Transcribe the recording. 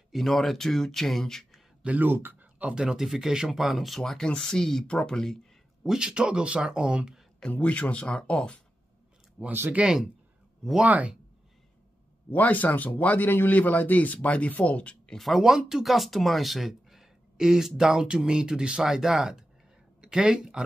In order to change the look of the notification panel so I can see properly which toggles are on and which ones are off. Once again, why? Why, Samsung? Why didn't you leave it like this by default? If I want to customize it, it's down to me to decide that. Okay?